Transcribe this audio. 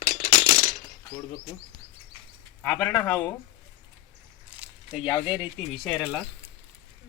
ಕೊಡಬೇಕು. ಆಭರಣ ಹಾವು, ಯಾವುದೇ ರೀತಿ ವಿಷ ಇರಲ್ಲ.